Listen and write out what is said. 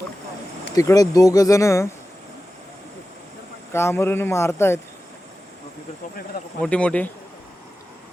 तिकडं दोघ जण कामरून मारतायत मोठी मोठी.